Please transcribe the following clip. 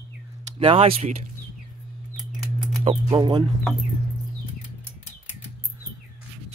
Now high speed. Oh, wrong one.